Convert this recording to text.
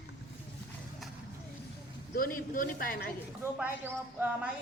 दोन्ही दोन्ही पाय मागे. जो पाय केव्हा मागे.